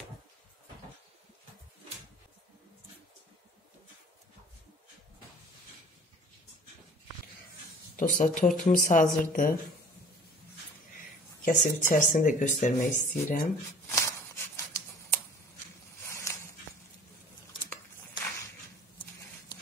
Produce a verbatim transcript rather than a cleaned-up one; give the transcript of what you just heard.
Dostlar, tortumuz hazırdır. Kəsib içərisini də göstərmək istəyirəm.